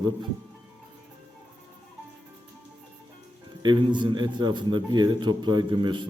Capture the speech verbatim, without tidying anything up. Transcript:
Alıp evinizin etrafında bir yere toprağa gömüyorsunuz.